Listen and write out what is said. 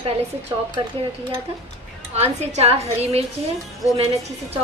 पहले से चॉप करके रख लिया था। 5 से 4 हरी मिर्च है, वो मैंने अच्छे से चॉप।